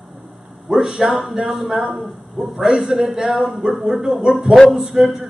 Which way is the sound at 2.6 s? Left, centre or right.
Centre.